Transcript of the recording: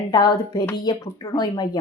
இரண்டாவது பெரிய புற்றுநோய் மையம்.